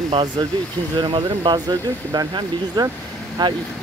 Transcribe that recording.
Bazıları diyor ikinci dönem alırım. Bazıları diyor ki ben hem birinci dönem her